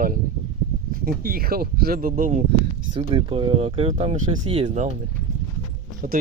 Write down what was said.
Їхав вже додому, сюди повела. Кажу, там щось є, да, в них? Ото.